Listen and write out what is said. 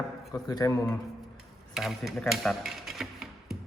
ก็คือใช้มุม 30 ในการตัด